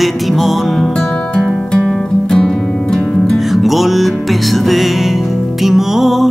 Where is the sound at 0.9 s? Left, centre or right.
Centre.